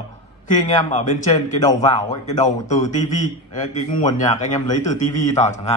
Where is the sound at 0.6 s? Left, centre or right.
Centre.